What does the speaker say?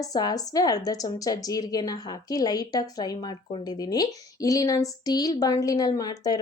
ಸಾಸಿವೆ, ಅರ್ಧ ಚಮಚ ಜೀರಿಗೆನ ಹಾಕಿ ಲೈಟಾಗಿ ಫ್ರೈ ಮಾಡ್ಕೊಂಡಿದ್ದೀನಿ. ಇಲ್ಲಿ ನಾನು ಸ್ಟೀಲ್ ಬಾಣಲಿನಲ್ಲಿ ಮಾಡ್ತಾ.